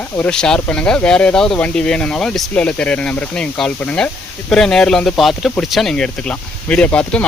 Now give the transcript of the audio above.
ஒரு ஷேர் பண்ணுங்கள். வேறு ஏதாவது வண்டி வேணும்னாலும் டிஸ்பிளேல தெரியிற நம்பருக்கு நீங்கள் கால் பண்ணுங்கள். இப்போ நேரில் வந்து பார்த்துட்டு பிடிச்சா நீங்கள் எடுத்துக்கலாம். வீடியோ பார்த்துட்டு.